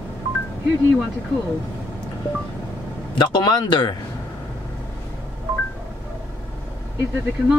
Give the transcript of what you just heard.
Who do you want to call? The commander. Is that the commander?